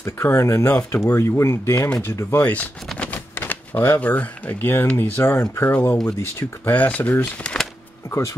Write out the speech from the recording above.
The current enough to where you wouldn't damage a device. However, again, these are in parallel with these two capacitors. Of course,